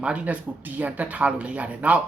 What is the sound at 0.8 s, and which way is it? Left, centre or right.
Speech, right.